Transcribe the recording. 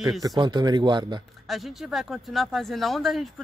Per quanto mi riguarda. A gente vai continuar fazendo aonde a gente.